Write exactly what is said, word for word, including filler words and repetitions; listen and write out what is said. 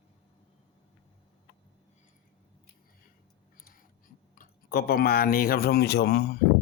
ก็ประมาณนี้ครับท่านผู้ชม